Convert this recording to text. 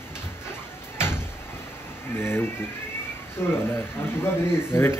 Mais huku.